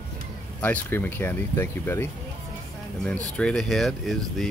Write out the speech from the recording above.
Ice cream and candy. Thank you, Betty. And then straight ahead is the